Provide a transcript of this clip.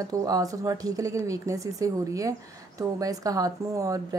तो आज तो थोड़ा ठीक है, लेकिन वीकनेस इसे हो रही है। तो मैं इसका हाथ मुँह और।